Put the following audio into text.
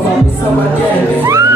Amatende.